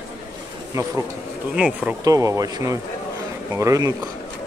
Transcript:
На фруктово-овощной рынок.